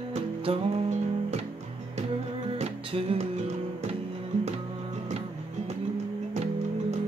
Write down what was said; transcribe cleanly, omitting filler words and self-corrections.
Don't hurt to be in love with you.